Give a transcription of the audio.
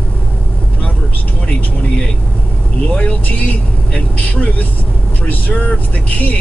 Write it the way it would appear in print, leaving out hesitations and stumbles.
Proverbs 20:28. Loyalty and truth preserve the king.